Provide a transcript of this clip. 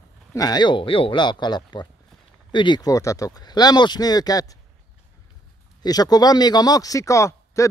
Na, jó, jó, le a kalappal. Ügyik voltatok. Lemosni őket. És akkor van még a Maxika.